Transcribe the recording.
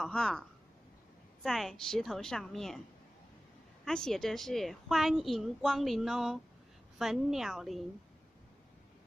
哈，在石头上面，它写着是欢迎光临哦，粉鸟林。